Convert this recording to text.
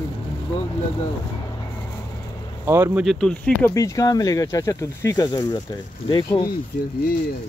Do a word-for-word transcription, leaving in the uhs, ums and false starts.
बहुत लगाओ। और मुझे तुलसी का बीज कहाँ मिलेगा चाचा? तुलसी का ज़रूरत है। देखो। ये है।